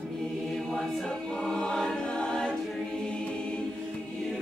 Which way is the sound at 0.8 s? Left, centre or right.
Centre.